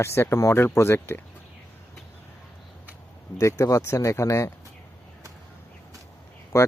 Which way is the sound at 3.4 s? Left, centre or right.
Left.